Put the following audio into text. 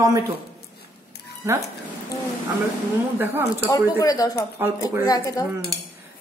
Tomato না, আমরা মোমো দেখো আমি অল্প করে দাও সব, অল্প করে রাখে দাও।